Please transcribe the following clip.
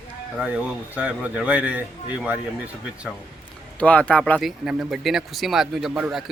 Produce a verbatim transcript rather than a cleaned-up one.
અને એવો ઉત્સાહ એમનો જળવાઈ રહે એવી મારી એમની શુભેચ્છાઓ. તો આ હતા આપણાથી અને એમને બર્થડેના ખુશીમાં આજનું જમવાનું રાખ્યું.